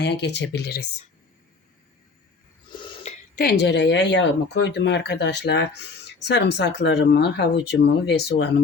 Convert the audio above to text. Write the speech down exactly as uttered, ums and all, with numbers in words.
Geçebiliriz. Tencereye yağımı koydum arkadaşlar. Sarımsaklarımı, havucumu ve soğanımı.